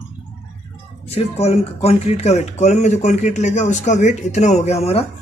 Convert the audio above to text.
सिर्फ column concrete का wait, column में जो कंक्रीट लगेगा उसका वेट इतना हो गया हमारा।